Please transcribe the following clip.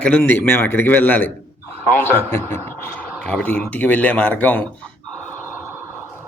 అక్కడుంది, మేము అక్కడికి వెళ్ళాలి. అవును సార్. కాబట్టి ఇంటికి వెళ్ళే మార్గం.